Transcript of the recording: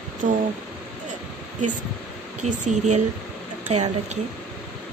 तो इसकी सीरियल ख्याल रखिए।